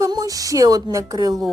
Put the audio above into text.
Робимо ще одне крило.